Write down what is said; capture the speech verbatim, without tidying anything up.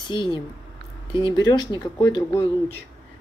Синим. Ты не берешь никакой другой луч.